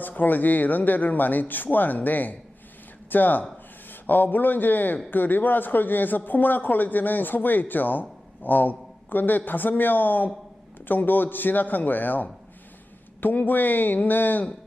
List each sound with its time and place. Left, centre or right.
0.2 s a man's voice: left